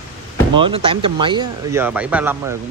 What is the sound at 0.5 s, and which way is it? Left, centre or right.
Speech, centre.